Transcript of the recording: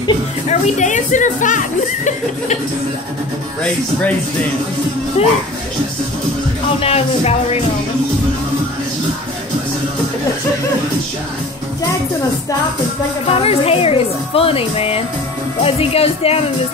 Are we dancing or fighting? Rage dance. Oh, now he's ballerina on us. Jackson will stop and think about Connor's hair is funny, man. As he goes down in his